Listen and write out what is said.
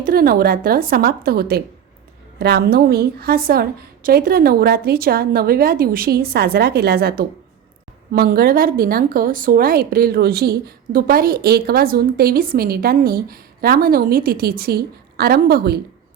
चैत्र नवरात्र समाप्त होते. रामनवमी हा सण चैत्र नवरात्रीच्या नवव्या दिवशी साजरा केला जातो. मंगळवार दिनांक 16 एप्रिल रोजी दुपारी 1 वाजून 23 मिनिटांनी रामनवमी तिथीची आरंभ होईल.